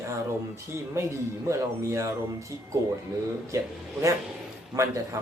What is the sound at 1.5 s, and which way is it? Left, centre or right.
Speech, right.